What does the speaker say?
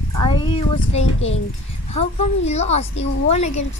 I was thinking, how come he lost? He won against